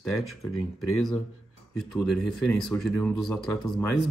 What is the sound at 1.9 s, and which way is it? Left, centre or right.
Speech, centre.